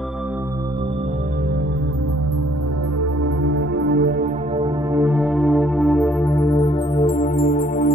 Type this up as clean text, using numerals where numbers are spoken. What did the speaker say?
(no speech)